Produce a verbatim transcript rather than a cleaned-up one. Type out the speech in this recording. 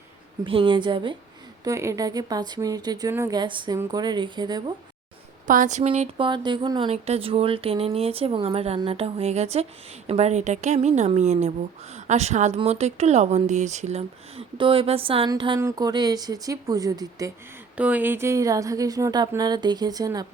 ভেঙে যাবে। তো এটাকে পাঁচ মিনিটের জন্য গ্যাস সিম করে রেখে দেব। পাঁচ মিনিট পর দেখুন অনেকটা ঝোল টেনে নিয়েছে এবং আমার রান্নাটা হয়ে গেছে। এবার এটাকে আমি নামিয়ে নেব। আর স্বাদ মতো একটু লবণ দিয়েছিলাম। তো এবার স্নান টান করে এসেছি পুজো দিতে। তো এই যে এই রাধাকৃষ্ণটা আপনারা দেখেছেন।